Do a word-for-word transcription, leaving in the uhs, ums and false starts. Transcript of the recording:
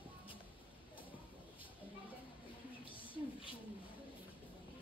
杏树。